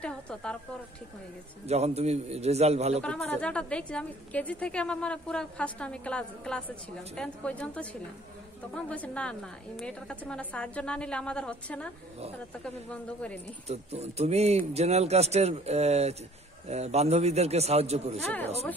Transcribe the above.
হতো, তারপর ঠিক হয়ে গেছে। যখন তুমি রেজাল্ট ভালো যখন আমার রেজাল্টটা দেখছি, আমি কেজি থেকে আমার মানে পুরো ফার্স্ট আমি ক্লাসে ছিলাম, 10th পর্যন্ত ছিলাম। তখন বলছে না না, এই মেয়েটার কাছে মানে সাহায্য না নিলে আমাদের হচ্ছে না, তাহলে তোকে আমি বন্ধ করে নি। তো তুমি জেনারেল কাস্টের বান্ধবীদেরকে সাহায্য করেছো? হ্যাঁ।